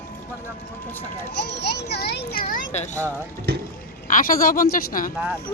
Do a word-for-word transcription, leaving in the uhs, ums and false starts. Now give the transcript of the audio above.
আসা যাওয়া পঞ্চাশ না?